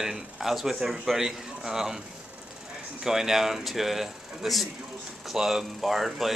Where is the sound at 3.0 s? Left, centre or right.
Centre.